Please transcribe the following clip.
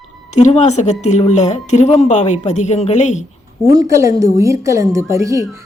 திருவாசகத்தில் உள்ள திருவெம்பாவை பதிகங்களை ஊன் கலந்து உயிர் கலந்து பருகி.